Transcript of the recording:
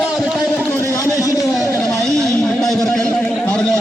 മിഠായി പെറുക്കൽ രാമേശിന്റെ മിഠായി പെറുക്കൽ നടന്നു.